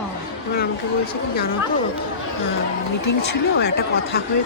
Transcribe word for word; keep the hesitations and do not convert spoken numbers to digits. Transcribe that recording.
এবার আমাকে বলছে কি, জানো তো, মিটিং ছিল, একটা কথা হয়ে।